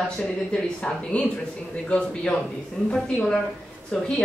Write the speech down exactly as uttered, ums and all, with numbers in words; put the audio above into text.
Actually, that there is something interesting that goes beyond this. In particular, so here.